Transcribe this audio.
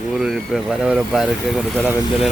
ஊர் இப்போ பரபரப்பாக இருக்குது. எங்களோட சில இந்த நேரம்.